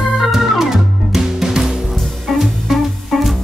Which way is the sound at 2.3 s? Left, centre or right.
Centre.